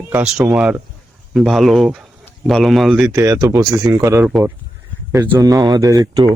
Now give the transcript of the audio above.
Customer ভালো ভালো মাল দিতে এত প্রসেসিং করার পর, এর জন্য আমাদের একটু।